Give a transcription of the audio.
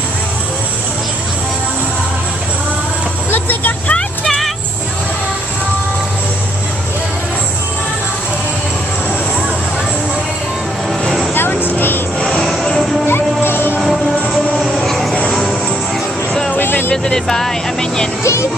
Looks like a hot dog. That one's Dave. That's Dave. So we've been visited by a minion.